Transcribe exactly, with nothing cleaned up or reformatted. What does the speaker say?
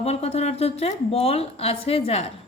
কথার অর্থ হচ্ছে বল আছে যার।